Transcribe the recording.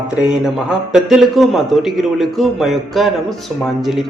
మాత్రే నమః. పెద్దలకు మా తోటి గురువులకు మా యొక్క నమస్సుమాంజలి.